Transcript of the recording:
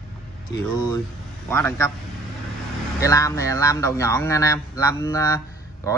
Trời ơi, quá đẳng cấp. Cây lam này lam đầu nhọn nha anh em, lam gọi.